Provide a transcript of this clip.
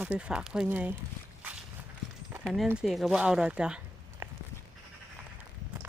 เอาไปฝากพ่อใหญ่ ถ้าแน่นเสียก็บ่เอาดอกจ้ะ